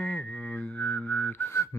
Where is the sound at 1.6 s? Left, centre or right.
Left.